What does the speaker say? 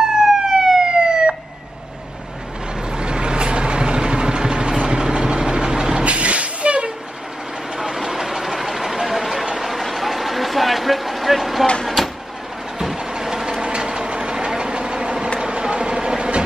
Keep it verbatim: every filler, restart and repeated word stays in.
Your side, Rich, Rich partner.